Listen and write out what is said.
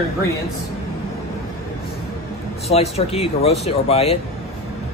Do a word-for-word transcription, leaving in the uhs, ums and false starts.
Ingredients. Sliced turkey, you can roast it or buy it.